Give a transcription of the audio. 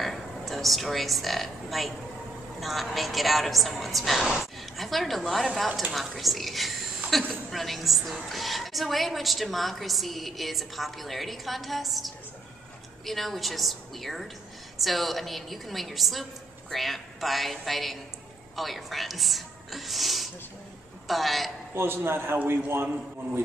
Those stories that might not make it out of someone's mouth. I've learned a lot about democracy running Sloop. There's a way in which democracy is a popularity contest, you know, which is weird. So, I mean, you can win your Sloop grant by inviting all your friends. But Well, isn't that how we won when we